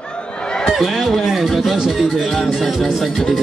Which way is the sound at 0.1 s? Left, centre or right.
Left.